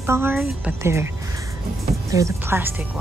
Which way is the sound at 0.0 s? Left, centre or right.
Centre.